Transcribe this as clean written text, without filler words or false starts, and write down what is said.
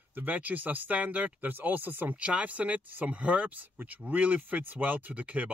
The veggies are standard. There's also some chives in it, some herbs, which really fits well to the kebab.